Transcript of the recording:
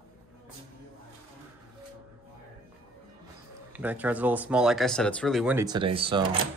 Backyard's a little small. Like I said, it's really windy today, so.